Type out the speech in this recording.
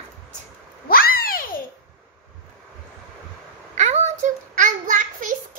Why? I want to. I'm blackface.